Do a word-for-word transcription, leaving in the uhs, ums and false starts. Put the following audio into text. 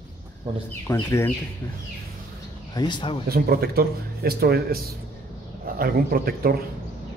Con el tridente. Ahí está, güey. Es un protector. Esto es, es algún protector.